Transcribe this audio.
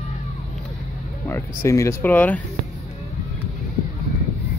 Marca 100 milhas por hora.